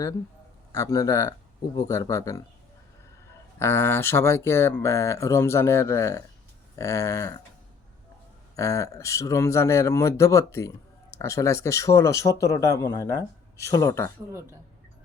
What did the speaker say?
আপনারা উপকার পাবেন। সবাইকে রমজানের মধ্যবর্তী, আসলে আজকে 16-17টা মনে হয় না, 16টা। 16টা।